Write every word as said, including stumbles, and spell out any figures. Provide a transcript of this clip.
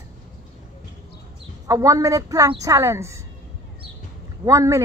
A one minute plank challenge. One minute.